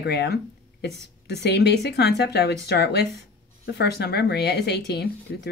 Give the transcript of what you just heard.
It's the same basic concept. I would start with the first number. Maria is 18. 2, 3,